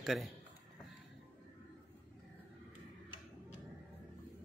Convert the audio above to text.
करें।